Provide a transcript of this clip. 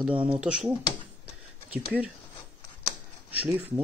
Когда оно отошло, теперь шлейф.